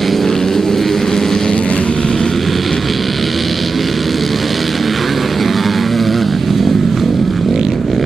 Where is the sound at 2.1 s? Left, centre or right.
Centre.